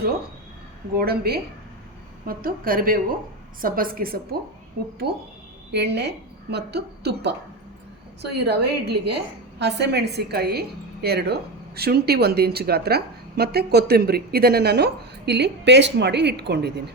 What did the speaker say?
ಗೋಡಂಬಿ ಮತ್ತು ಕರಿಬೇವು, ಸಬ್ಬಸಿಗೆ ಸೊಪ್ಪು, ಉಪ್ಪು, ಎಣ್ಣೆ ಮತ್ತು ತುಪ್ಪ. ಸೊ ಈ ರವೆ ಇಡ್ಲಿಗೆ ಹಸಿಮೆಣಸಿಕಾಯಿ 2, ಶುಂಠಿ 1 ಇಂಚು ಗಾತ್ರ ಮತ್ತು ಕೊತ್ತಂಬರಿ, ಇದನ್ನು ನಾನು ಇಲ್ಲಿ ಪೇಸ್ಟ್ ಮಾಡಿ ಇಟ್ಕೊಂಡಿದ್ದೀನಿ.